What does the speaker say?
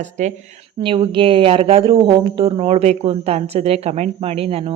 ಅಷ್ಟೇ. ನಿಮಗೆ ಯಾರಿಗಾದ್ರೂ ಹೋಮ್ ಟೂರ್ ನೋಡಬೇಕು ಅಂತ ಅನಿಸಿದ್ರೆ ಕಮೆಂಟ್ ಮಾಡಿ, ನಾನು.